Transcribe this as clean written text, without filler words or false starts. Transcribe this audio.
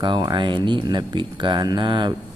Kau'aini nepi kana.